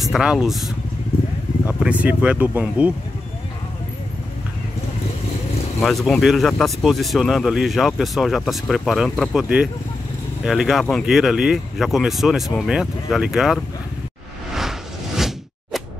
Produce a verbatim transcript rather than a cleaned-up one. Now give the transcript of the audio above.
Estralos, a princípio é do bambu, mas o bombeiro já está se posicionando ali, já o pessoal já está se preparando para poder é, ligar a mangueira ali. Já começou nesse momento, já ligaram.